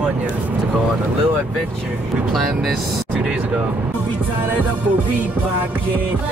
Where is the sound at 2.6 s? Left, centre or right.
Centre.